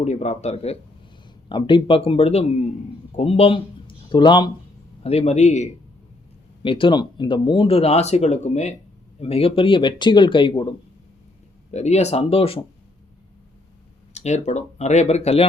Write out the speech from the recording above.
கூடிய பிராப்தம் இருக்குது. அப்படி பார்க்கும் பொழுது கும்பம், துலாம், அதே மாதிரி மிதுனம், இந்த மூன்று ராசிகளுக்குமே மிகப்பெரிய வெற்றிகள் கைகூடும். பெரிய சந்தோஷம் ஏற்படும். நிறைய பேர் கல்யாணம்.